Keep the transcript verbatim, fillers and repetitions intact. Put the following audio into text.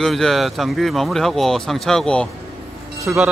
지금 이제 장비 마무리하고 상차하고 출발.